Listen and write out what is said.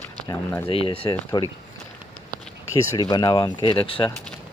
ને હમણાં જઈએ છે થોડીક ખીચડી બનાવવા, આમ કે રક્ષા.